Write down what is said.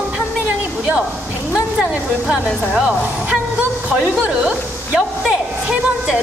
판매량이 무려 100만 장을 돌파하면서요. 한국 걸그룹 역대 세 번째로.